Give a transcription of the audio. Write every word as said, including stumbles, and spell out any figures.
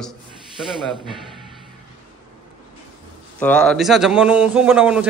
છે ને હાથમાં. તો આ દિશા, જમવાનું શું બનાવવાનું છે?